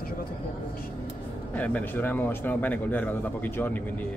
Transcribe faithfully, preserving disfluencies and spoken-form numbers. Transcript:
Ha giocato poco oggi. Bene, bene, ci troviamo, ci troviamo bene con lui, è arrivato da pochi giorni, quindi.